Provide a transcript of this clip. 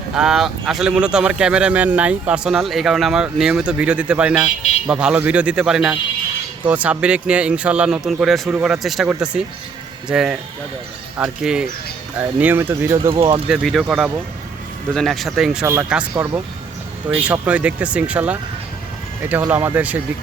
আসলে মূলত আমার ক্যামেরাম্যান নাই পার্সোনাল, এই কারণে আমার নিয়মিত ভিডিও দিতে পারি না বা ভালো ভিডিও দিতে পারি না। তো সাব্বিরেক নিয়ে ইনশাল্লাহ নতুন করে শুরু করার চেষ্টা করতেছি যে আর কি নিয়মিত ভিডিও দেবো, অক দিয়ে ভিডিও করাবো, দুজন একসাথে ইনশাল্লাহ কাজ করব। তো এই স্বপ্নই দেখতেছি ইনশাল্লাহ। এটা হলো আমাদের সেই।